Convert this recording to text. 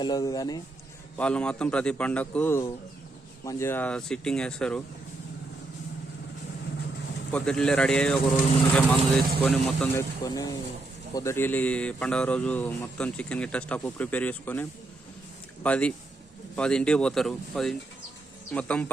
తెలియదు కానీ వాళ్ళు మాత్రం ప్రతి పండగకు మంచిగా సిట్టింగ్ వేస్తారు. పొద్దుటిలే రెడీ అయ్యి ఒక రోజు ముందుకే మందు తెచ్చుకొని మొత్తం తెచ్చుకొని పొద్దుటిలి పండగ రోజు మొత్తం చికెన్ గిట్ట స్టఫ్ ప్రిపేర్ చేసుకొని 10ంటికి పోతారు. 10 మొత్తం.